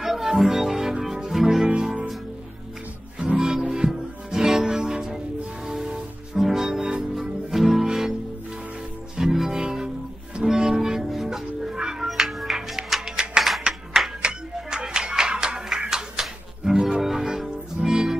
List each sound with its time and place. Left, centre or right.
0.0 s music: centre
3.2 s music: centre
9.1 s music: centre
12.1 s music: centre
13.7 s music: right